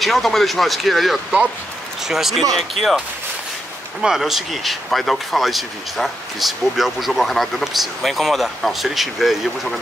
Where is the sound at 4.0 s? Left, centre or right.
Centre.